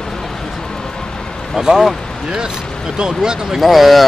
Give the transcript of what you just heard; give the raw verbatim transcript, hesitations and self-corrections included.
Ça va? Yes. Ton doigt, comment Non, euh,